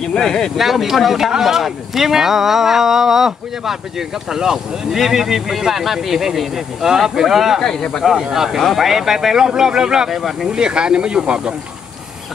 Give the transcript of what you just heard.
นั่ง ทีมงาน เอา เอา เอา ผู้ใหญ่บ้านไปยืนกับท่านรอง พี่ พี่ พี่ ผู้ใหญ่บ้านมาพี่ พี่ พี่ เออ เป็นใกล้แถวบ้านนี่ ไป ไป ไป รอบ รอบ รอบ รอบ ผู้เลขาเนี่ยมาอยู่ขอบดอก